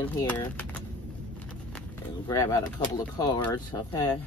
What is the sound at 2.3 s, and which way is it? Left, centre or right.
Speech, centre.